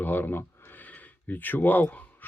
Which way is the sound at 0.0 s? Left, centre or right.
Left.